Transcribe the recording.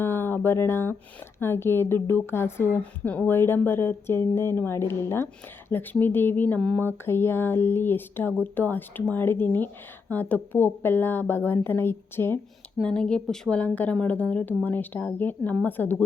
ಆಭರಣ ಹಾಗೆ ದುಡ್ಡು ಕಾಸು ವೈಡಂಬರತೆಯಿಂದ ಏನು ಮಾಡಿರಲಿಲ್ಲ. ಲಕ್ಷ್ಮೀದೇವಿ ನಮ್ಮ ಕೈಯಲ್ಲಿ ಎಷ್ಟಾಗುತ್ತೋ ಅಷ್ಟು ಮಾಡಿದ್ದೀನಿ. ತಪ್ಪು ಒಪ್ಪೆಲ್ಲ ಭಗವಂತನ ಇಚ್ಛೆ. ನನಗೆ ಪುಷ್ಪಾಲಂಕಾರ ಮಾಡೋದಂದರೆ ತುಂಬಾ ಇಷ್ಟ. ಹಾಗೆ ನಮ್ಮ.